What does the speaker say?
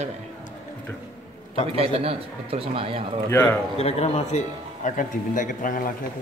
Udah. Tapi kaitannya betul sama yang Ya. Kira-kira masih akan diminta keterangan lagi atau?